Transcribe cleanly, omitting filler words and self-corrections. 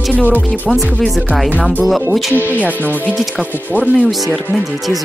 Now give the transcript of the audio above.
Урок японского языка, и нам было очень приятно увидеть, как упорно и усердно дети изучают.